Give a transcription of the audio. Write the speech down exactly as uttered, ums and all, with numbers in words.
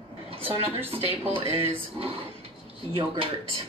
So another staple is yogurt.